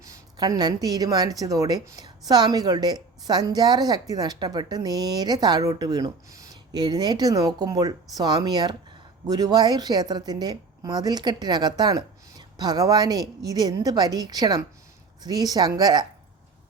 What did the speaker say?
കണ്ണൻ തീരുമാനിച്ചതോടെ സ്വാമികളുടെ സഞ്ചാരശക്തി നഷ്ടപ്പെട്ട് നേരെ താഴോട്ട് വീണു. എഴുന്നേറ്റ് നോക്കുമ്പോൾ സ്വാമിയാർ ഗുരുവായൂർ ക്ഷേത്രത്തിന്റെ മതിൽക്കെട്ടിനകത്താണ്. ഭഗവാനെ, ഇതെന്ത് പരീക്ഷണം! ശ്രീ ശങ്കര.